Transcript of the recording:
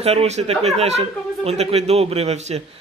Хороший такой, знаешь, он такой добрый вообще.